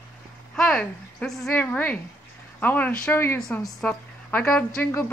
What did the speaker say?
Hi, this is Annmarie. I want to show you some stuff. I got a Jingle